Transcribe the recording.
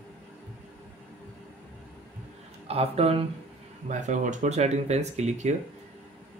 After Wi-Fi hotspot setting friends, click here.